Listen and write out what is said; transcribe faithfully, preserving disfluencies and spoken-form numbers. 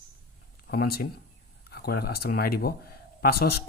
সমান চিন, আকৌ আচল মাৰি দিব। পাঁচৰ।